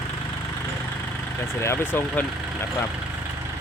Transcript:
แต่เสร็จแล้วไปส่งเพิ่นนะครับ